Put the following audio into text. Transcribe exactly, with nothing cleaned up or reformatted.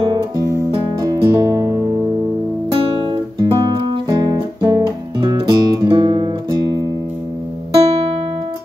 (no speech)